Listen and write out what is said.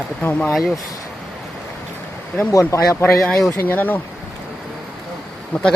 Lapit na maayos. Ilang buwan pa kaya para ayusin yan ano? Matagal.